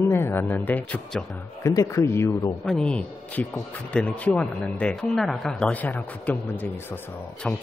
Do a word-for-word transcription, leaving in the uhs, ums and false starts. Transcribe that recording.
끝내놨는데 죽죠. 근데 그 이후로 아니 기껏 군대는 키워놨는데 청나라가 러시아랑 국경 분쟁이 있어서 정